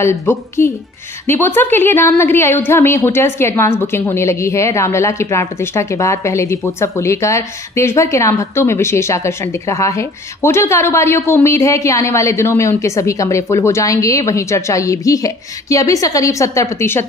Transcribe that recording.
Book किए। दीपोत्सव के लिए रामनगरी अयोध्या में होटल्स की एडवांस बुकिंग होने लगी है। रामलला की प्राण प्रतिष्ठा के बाद पहले दीपोत्सव को लेकर देशभर के राम भक्तों में विशेष आकर्षण दिख रहा है। होटल कारोबारियों को उम्मीद है कि आने वाले दिनों में उनके सभी कमरे फुल हो जाएंगे। वहीं चर्चा ये भी है कि अभी से करीब 70%